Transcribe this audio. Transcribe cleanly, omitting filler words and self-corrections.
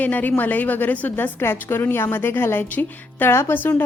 येणारी मलाई वगैरे सुद्धा स्क्रॅच करून यामध्ये घालायची. तळापासून.